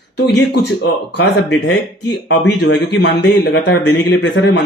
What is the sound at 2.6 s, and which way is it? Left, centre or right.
A man's voice, left.